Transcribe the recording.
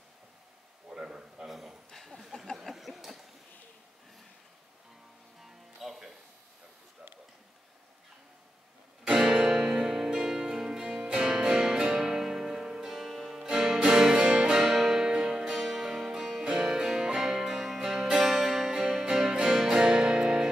Whatever, I don't know. Okay, gotta push that button.